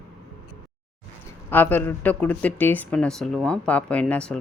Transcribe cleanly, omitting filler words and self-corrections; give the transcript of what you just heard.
அவர்கிட்ட கொடுத்து டேஸ்ட் பண்ண சொல்லுவோம். பார்ப்போம் என்ன.